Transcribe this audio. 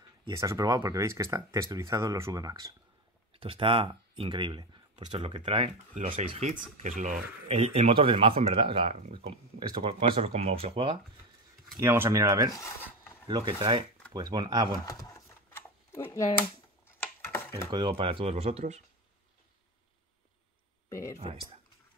Y está súper guapo porque veis que está texturizado los VMAX. Esto está increíble. Pues esto es lo que trae los 6 hits, que es el motor del mazo, en verdad. O sea, con esto es como se juega. Y vamos a mirar a ver lo que trae. Pues bueno, bueno. Uy, el código para todos vosotros. Perfecto. Ahí está.